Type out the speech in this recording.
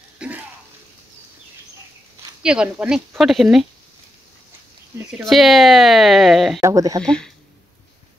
के गर्नुपर्ने? फोटो खिच्ने। चे टाउको देखा त।